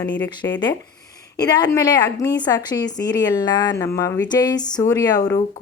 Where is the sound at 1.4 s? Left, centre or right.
Centre.